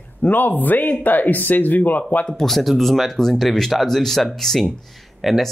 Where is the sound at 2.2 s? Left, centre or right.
Centre.